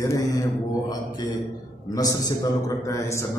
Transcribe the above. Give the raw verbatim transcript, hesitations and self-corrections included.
रहे हैं वो आपके नस्ल से ताल्लुक़ रखता है, हिस्सा।